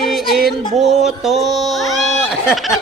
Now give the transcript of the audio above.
In Buto.